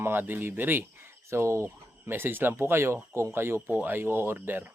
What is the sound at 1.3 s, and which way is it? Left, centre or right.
Speech, right.